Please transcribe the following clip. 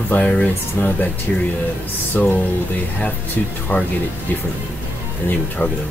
Virus, it's not a bacteria, so they have to target it differently than they would target a